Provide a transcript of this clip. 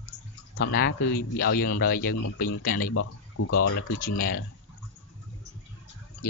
ធម្មតាគឺវាឲ្យយើងតម្រូវយើងបំពេញគណនីរបស់ Google គឺ Gmail។